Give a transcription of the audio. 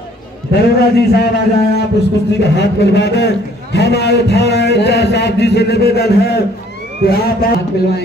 दरोगा जी साहब आ जाए, आप उस कुश्ती का हाथ मिलवा दें। हमारे थाना इंचार्ज साहब जी से निवेदन है कि आप हाथ मिलवाएं।